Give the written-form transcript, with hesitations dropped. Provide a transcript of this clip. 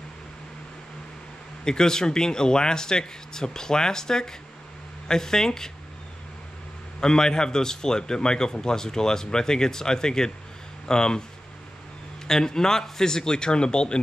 It goes from being elastic to plastic, I think. I might have those flipped. It might go from plastic to elastic, but I think it, and not physically turn the bolt into